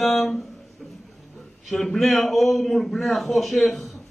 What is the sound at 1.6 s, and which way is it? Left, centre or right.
A man's voice, centre.